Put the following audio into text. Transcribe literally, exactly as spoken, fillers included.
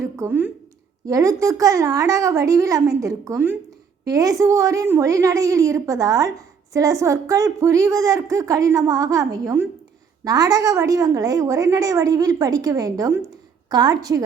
இருக்கும். எழுத்துக்கள் நாடக வடிவில் அமைந்திருக்கும். பேசுவோரின் மொழிநடையில் இருப்பதால் சில சொற்கள் புரிவதற்கு கடினமாக அமையும். நாடக வடிவங்களை உரைநடை வடிவில் படிக்க வேண்டும். காட்சிகள்.